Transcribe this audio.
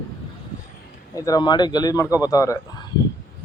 ಈ ಥರ ಮಾಡಿ ಗಲೀಜು ಮಾಡ್ಕೊ ಬರ್ತಾವ್ರೆ.